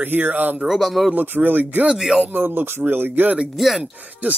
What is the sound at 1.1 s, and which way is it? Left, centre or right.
Speech, right.